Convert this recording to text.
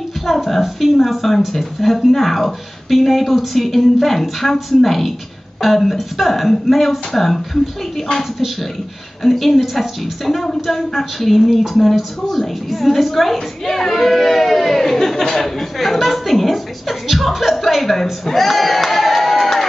Clever female scientists have now been able to invent how to make sperm, male sperm, completely artificially and in the test tube. So now we don't actually need men at all, ladies. Isn't this great? Yeah. And the best thing is, it's chocolate flavoured.